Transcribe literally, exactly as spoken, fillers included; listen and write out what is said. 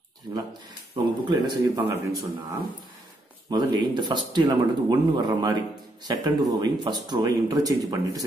சரிங்களா? இப்போ உங்கள் புக்கில் என்ன செஞ்சிருப்பாங்க அப்படின்னு சொன்னால், முதல்ல இந்த ஃபர்ஸ்ட் எலமெண்ட் வந்து ஒன்று வர்ற மாதிரி செகண்ட் ரோவையும் ஃபர்ஸ்ட் ரோவையும் இன்டர்சேஞ்ச் பண்ணிட்டு.